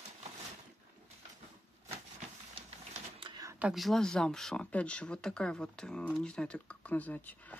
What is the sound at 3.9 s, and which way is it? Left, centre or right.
Speech, centre.